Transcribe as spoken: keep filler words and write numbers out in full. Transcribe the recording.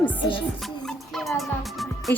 Misiniz? Eşitsizlikleri azaltmak.